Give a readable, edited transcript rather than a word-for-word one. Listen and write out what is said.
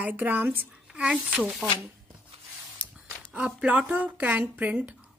Diagrams and so on. A plotter can print